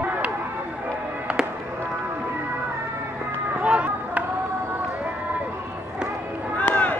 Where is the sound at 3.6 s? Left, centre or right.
Right.